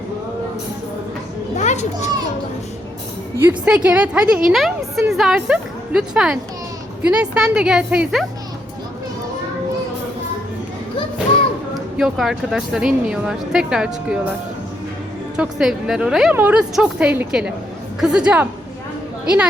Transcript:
Daha çok çıkıyorlar. Yüksek, evet. Hadi iner misiniz artık? Lütfen. Güneş, sen de gel teyze. Yok arkadaşlar, inmiyorlar. Tekrar çıkıyorlar. Çok sevdiler orayı ama orası çok tehlikeli. Kızacağım. İn.